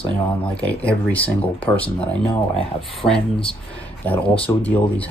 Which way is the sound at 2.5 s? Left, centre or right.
Centre.